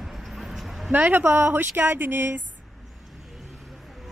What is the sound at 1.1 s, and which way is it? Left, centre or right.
Speech, right.